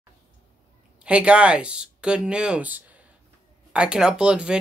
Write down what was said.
Hey guys, good news. I can upload videos.